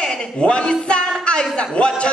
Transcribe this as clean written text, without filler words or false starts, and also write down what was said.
His son Isaac. Wacha.